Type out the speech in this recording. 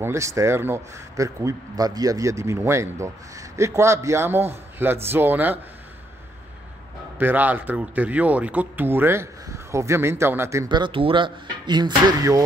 Con l'esterno, per cui va via via diminuendo. E qua abbiamo la zona per altre ulteriori cotture, ovviamente a una temperatura inferiore.